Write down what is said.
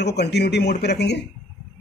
को continuity mode पे रखेंगे।